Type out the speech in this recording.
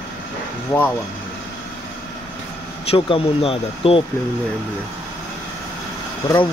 Валом, блин. Чё кому надо, топливные, блин.